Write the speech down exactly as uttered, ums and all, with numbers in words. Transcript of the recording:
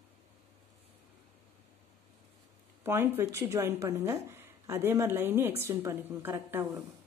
Point வச்சு join பண்ணுங்கள். அதே மாதிரி லைனையும் எக்ஸ்டெண்ட் பண்ணிக்கோங்க, கரெக்டாக வரும்.